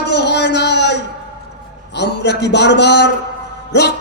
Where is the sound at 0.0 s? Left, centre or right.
Left.